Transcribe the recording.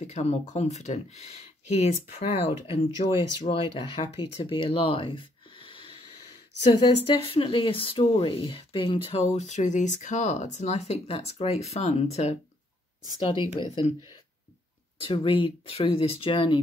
become more confident. He is proud and joyous rider, happy to be alive. So there's definitely a story being told through these cards, and I think that's great fun to study with and to read through this journey.